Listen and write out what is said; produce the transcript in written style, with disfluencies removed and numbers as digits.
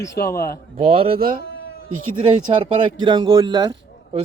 Düştü ama. Bu arada iki direği çarparak giren goller.